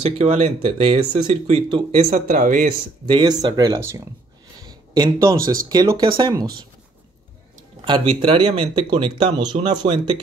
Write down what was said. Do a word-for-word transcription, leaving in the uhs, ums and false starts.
Equivalente de este circuito es a través de esta relación. Entonces, ¿qué es lo que hacemos? Arbitrariamente conectamos una fuente.